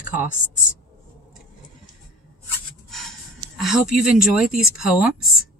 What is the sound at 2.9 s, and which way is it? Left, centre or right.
Speech, centre.